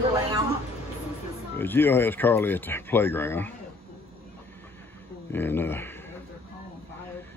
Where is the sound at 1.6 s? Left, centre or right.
Centre.